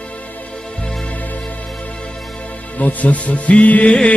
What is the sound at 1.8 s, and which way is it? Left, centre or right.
Music, left.